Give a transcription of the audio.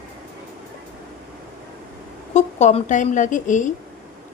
খুব কম টাইম লাগে এই।